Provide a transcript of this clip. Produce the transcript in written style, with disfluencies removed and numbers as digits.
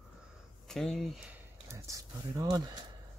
Okay, let's put it on.